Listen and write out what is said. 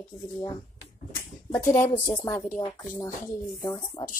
Video. But today was just my video because, you know, he's doing some other.